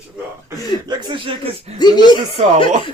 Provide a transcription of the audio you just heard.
Як це ще якесь не написало?